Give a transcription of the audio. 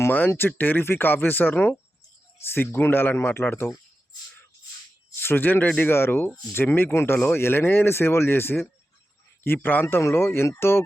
మంచి టెరిఫిక్ ఆఫీసర్ను సిగ్గుండాలని మాట్లాడతావు. సృజన్ రెడ్డి గారు జమ్మికుంటలో ఎలనేని సేవలు చేసి ఈ ప్రాంతంలో ఎంతో.